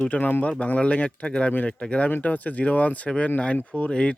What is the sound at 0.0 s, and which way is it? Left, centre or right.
Speech, left.